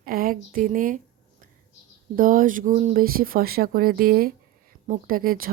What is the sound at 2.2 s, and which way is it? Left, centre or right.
Speech, right.